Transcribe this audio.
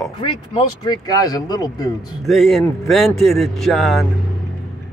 Most Greek guys are little dudes. They invented it, John.